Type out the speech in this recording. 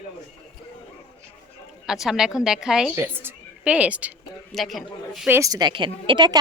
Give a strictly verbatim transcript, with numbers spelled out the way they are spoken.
আচ্ছা, আমরা এখন দেখাই পেস্ট। পেস্ট দেখেন, পেস্ট দেখেন, এটা।